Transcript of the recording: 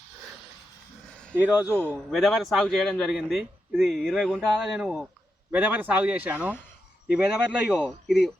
ఈరోజు వెదవరి సాగు చేయడం జరిగింది. ఇది 20 గుంటాల నేను వెదవరి సాగు చేశాను. ఈ వెదవరిలో ఇగో ఇది.